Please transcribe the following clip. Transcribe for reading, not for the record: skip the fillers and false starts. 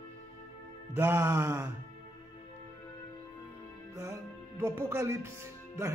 do Apocalipse, da